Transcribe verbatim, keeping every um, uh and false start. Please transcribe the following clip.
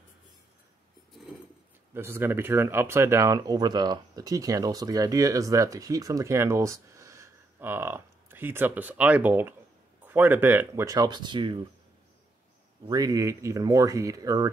This is gonna be turned upside down over the, the tea candle. So the idea is that the heat from the candles uh, heats up this eye bolt quite a bit, which helps to radiate even more heat or